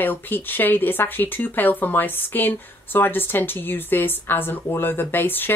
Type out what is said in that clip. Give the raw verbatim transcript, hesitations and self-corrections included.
Pale peach shade. It's actually too pale for my skin, so I just tend to use this as an all-over base shade.